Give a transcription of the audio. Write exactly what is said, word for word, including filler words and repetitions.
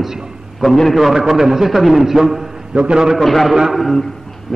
Conviene que lo recordemos. Esta dimensión, yo quiero recordarla.